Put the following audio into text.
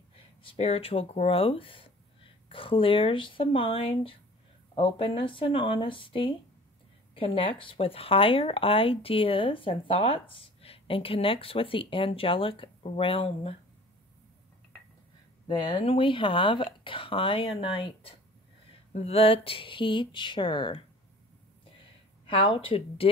Spiritual growth, clears the mind, openness and honesty, connects with higher ideas and thoughts, and connects with the angelic realm. Then we have Kyanite, the teacher. How to